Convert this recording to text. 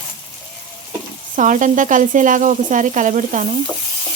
Salt అంతా కలిసేలాగా ఒకసారి కలబెడతాను.